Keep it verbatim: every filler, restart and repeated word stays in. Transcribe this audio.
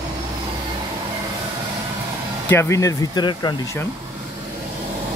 ক্যাবিনের ভিতরের কন্ডিশন।